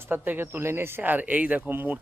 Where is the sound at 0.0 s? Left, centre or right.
Right.